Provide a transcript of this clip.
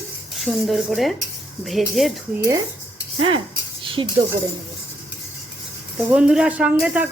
সুন্দর করে ভেজে ধুয়ে, হ্যাঁ, সিদ্ধ করে নেব। তো বন্ধুরা সঙ্গে থাকো।